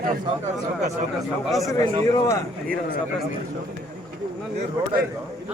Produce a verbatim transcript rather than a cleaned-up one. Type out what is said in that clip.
ನೀರವ.